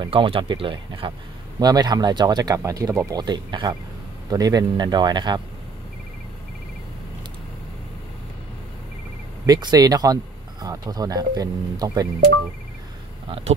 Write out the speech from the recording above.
มือนกล้องวงจรปิดเลยนะครับ เมื่อไม่ทำอะไรจอก็จะกลับมาที่ระบบปกตินะครับ ตัวนี้เป็น Android นะครับ Big C นคร โทษนะต้องเป็น ทุบ